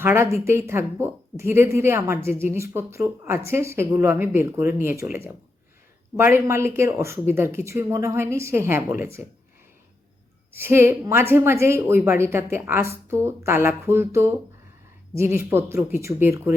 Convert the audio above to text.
ভাড়া দিতেই থাকবো, ধীরে ধীরে আমার যে জিনিসপত্র আছে সেগুলো আমি বের করে নিয়ে চলে যাব। বাড়ির মালিকের অসুবিধার কিছুই মনে হয়নি, সে হ্যাঁ বলেছে। সে মাঝে মাঝেই ওই বাড়িটাতে আসতো, তালা খুলতো, জিনিসপত্র কিছু বের করে।